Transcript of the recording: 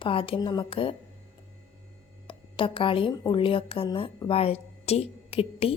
അപ്പോൾ ആദ്യം നമുക്ക് തക്കാളിയും ഉള്ളിയൊക്കെ ഒന്ന് വഴറ്റി കിട്ടി.